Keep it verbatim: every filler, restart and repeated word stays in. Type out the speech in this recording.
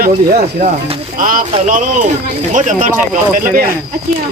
À, tờ lo luôn, mới chẳng tao chạy có cái lớp.